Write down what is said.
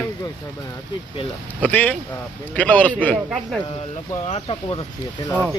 હતી? કેટલા વર્ષ પહેલા? લગભગ 8 વર્ષ થયા પેલા.